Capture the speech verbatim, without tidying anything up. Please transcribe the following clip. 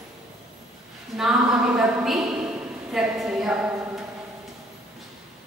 ನಾಮ ವಿಭಕ್ತಿ ಪ್ರತ್ಯಯ.